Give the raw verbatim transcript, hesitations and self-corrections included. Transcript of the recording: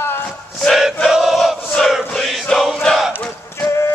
Said fellow officer, please don't die.